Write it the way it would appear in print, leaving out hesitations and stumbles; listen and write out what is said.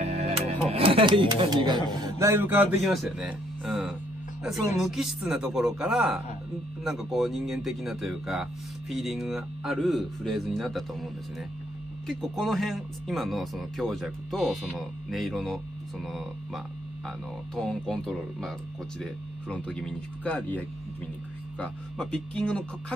いい感じ、いい感じ。だいぶ変わってきましたよね。うん。その無機質なところから、なんかこう人間的なというか、フィーリングがあるフレーズになったと思うんですね。結構この辺、今のその強弱とその音色のその、まあ、トーンコントロール、まあ、こっちでフロント気味に弾くか、リア気味に弾くか、まあ、ピッキングの角